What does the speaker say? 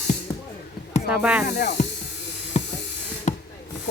ชาวบ้าน